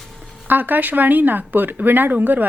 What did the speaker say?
Akashvani Nagpur, Veena Dongarwar.